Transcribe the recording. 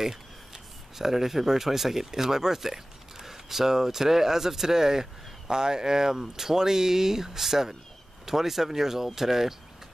Saturday, February 22nd is my birthday. So today, as of today, I am 27 years old today.